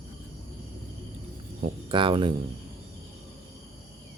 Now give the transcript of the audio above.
691